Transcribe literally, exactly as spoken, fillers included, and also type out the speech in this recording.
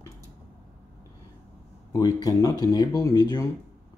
We cannot enable medium.